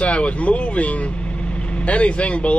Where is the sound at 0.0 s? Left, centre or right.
Left.